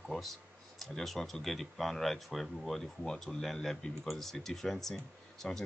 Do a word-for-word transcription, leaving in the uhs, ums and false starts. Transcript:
Course. I just want to get the plan right for everybody who want to learn Lebbi, because it's a different thing, something.